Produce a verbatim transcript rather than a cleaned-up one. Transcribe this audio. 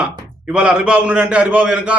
ఇవాళ హరిబాబు ఉన్నాడంటే హరిబాబు వెనుక.